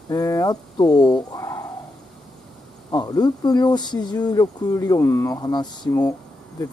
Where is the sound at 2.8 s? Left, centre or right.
Centre.